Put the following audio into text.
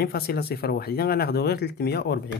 فاصلة 01. إذا غناخدو غير 340.